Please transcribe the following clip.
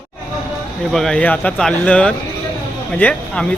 हे बघा, हे आता चाललं, म्हणजे आम्ही.